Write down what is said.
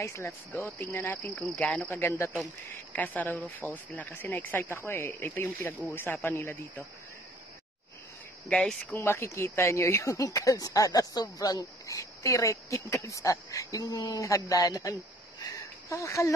Guys, let's go. Tingnan natin kung gaano kaganda tong Casaroro Falls nila. Kasi na-excite ako eh. Ito yung pinag-uusapan nila dito. Guys, kung makikita nyo yung kalsada, sobrang tirik yung kalsada, yung hagdanan. Nakakaloka.